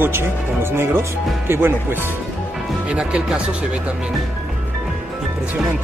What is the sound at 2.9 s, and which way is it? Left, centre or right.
Speech, centre.